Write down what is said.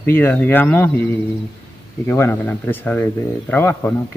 Vidas, digamos, y que bueno, que la empresa de trabajo, ¿no?